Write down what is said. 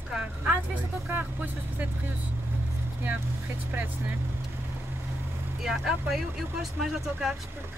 Carro. Ah, tu vieste autocarro, pois foste para Sete Rios. Yeah, Rede Expresso, né? Yeah. Ah, pá, eu gosto mais de autocarros porque